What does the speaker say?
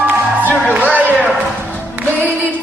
З ювілеєм! Ми.